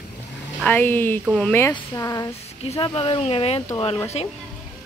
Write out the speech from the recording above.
Hay como mesas, quizás va a haber un evento o algo así.